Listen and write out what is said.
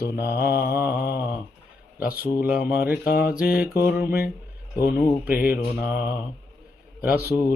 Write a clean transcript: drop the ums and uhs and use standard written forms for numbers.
না। রাসূল আমার কাজে কর্মে অনুপ্রেরণা, রাসূল।